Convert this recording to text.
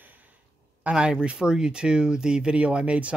And I refer you to the video I made some